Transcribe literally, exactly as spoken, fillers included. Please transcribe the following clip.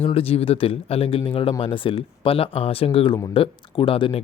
നിങ്ങളുടെ ജീവിതത്തിൽ അല്ലെങ്കിൽ നിങ്ങളുടെ മനസ്സിൽ പല ആശങ്കകളുമുണ്ട്. കൂടാതെ.